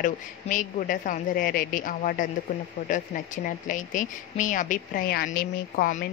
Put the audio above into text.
మీకు కూడా సౌందర్యారెడ్డి అవార్డు అందుకున్న ఫొటోస్ నచ్చినట్లయితే మీ అభిప్రాయాన్ని మీ కామెంట్.